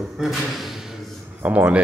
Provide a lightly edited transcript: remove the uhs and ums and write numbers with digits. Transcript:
I'm on that.